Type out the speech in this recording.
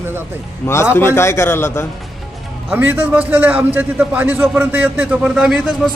जात आहे. मग आज तुम्ही काय कराल आता? आम्ही इथंच बसलेलो आहे. आमच्या तिथं पाणी जोपर्यंत येत नाही तोपर्यंत आम्ही इथंच बसू.